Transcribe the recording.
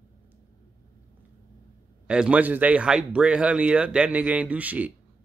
As much as they hype Brett Hundley up, that nigga ain't do shit.